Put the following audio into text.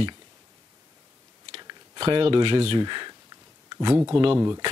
Frères de Jésus, vous qu'on nomme